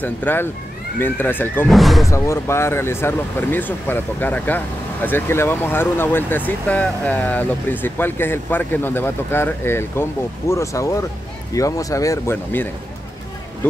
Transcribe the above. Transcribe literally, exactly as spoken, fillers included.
Central, mientras el combo Puro Sabor va a realizar los permisos para tocar acá. Así es que le vamos a dar una vueltecita a lo principal, que es el parque en donde va a tocar el combo Puro Sabor. Y vamos a ver, bueno, miren.